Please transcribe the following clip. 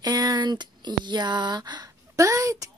And yeah, but